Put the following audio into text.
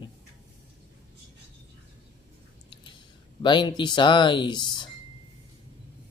26.